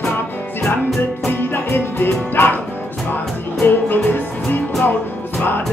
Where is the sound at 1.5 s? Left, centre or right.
Left.